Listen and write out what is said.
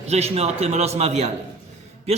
Żeśmy o tym rozmawiali.